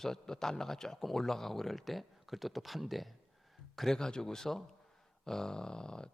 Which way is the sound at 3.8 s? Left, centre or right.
Centre.